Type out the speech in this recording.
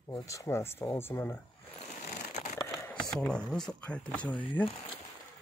Chiqmasdi. Hozir mana solamiz qaytib joyiga.